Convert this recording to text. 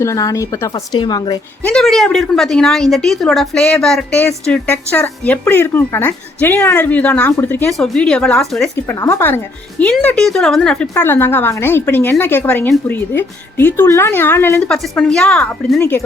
நானே இப்போ தான் ஃபஸ்ட் டைம் வாங்குறேன். இந்த வீடியோ எப்படி இருக்குன்னு பார்த்தீங்கன்னா, இந்த டீ தூளோட flavour, taste, texture எப்படி இருக்குன்னு ஜெனியூனான ரிவ்யூ தான் நான் கொடுத்துருக்கேன். ஸோ வீடியோவை லாஸ்ட் வரை ஸ்கிப் பண்ணாமல் பாருங்க. இந்த டீ தூளை வந்து நான் ஃப்ளிப்கார்ட்ல தாங்க வாங்கினேன். இப்போ நீங்கள் என்ன கேட்க வரீங்கன்னு புரியுது. டீ தூள்லாம் நீ ஆன்லைன்லேருந்து பர்ச்சேஸ் பண்ணுவியா அப்படின்னு நீ கேட்க.